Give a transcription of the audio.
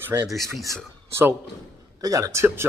Randy's Pizza. So they got a tip jar.